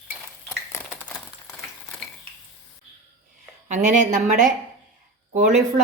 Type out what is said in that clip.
അങ്ങനെ നമ്മുടെ കോളിഫ്ലവർ.